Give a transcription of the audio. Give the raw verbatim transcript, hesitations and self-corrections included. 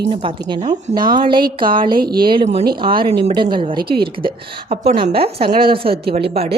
பார்த்தீங்கன்னா நாளை காலை ஏழு மணி ஆறு நிமிடங்கள் வரைக்கும் இருக்குது. அப்போ நம்ம சங்கடகர சதுர்த்தி வழிபாடு.